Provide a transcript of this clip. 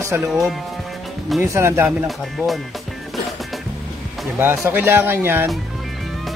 Sa loob. Minsan ang dami ng carbon. Diba? So kailangan yan.